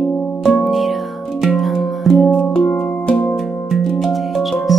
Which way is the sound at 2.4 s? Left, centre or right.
Left.